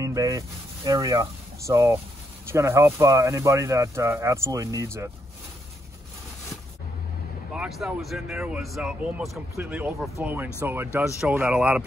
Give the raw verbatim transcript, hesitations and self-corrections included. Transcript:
Bay area. So it's gonna help uh, anybody that uh, absolutely needs it. The box that was in there was uh, almost completely overflowing, so it does show that a lot of